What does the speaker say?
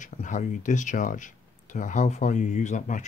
and how you discharge to how far you use that battery.